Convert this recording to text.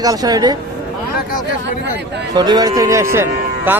Collection এটি শনিবার থেকে নিয়ে আসছেন। কান।